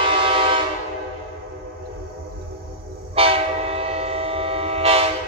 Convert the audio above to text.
(no speech)